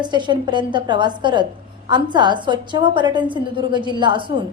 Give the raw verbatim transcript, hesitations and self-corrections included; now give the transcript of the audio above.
स्टेशनपर्यंत प्रवास करत आमचा स्वच्छ व पर्यटन सिंधुदुर्ग जिल्हा असून.